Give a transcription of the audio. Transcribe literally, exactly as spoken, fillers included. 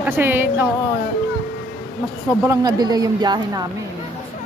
Kasi, oo, mas sobrang na-delay yung biyahe namin.